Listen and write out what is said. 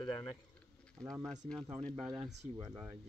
در نکنه. حالا من سیمنم تا اونه بعداً چی بود، حالا.